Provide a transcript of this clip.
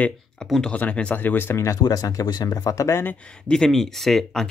Appunto cosa ne pensate di questa miniatura, se anche a voi sembra fatta bene. Ditemi se anche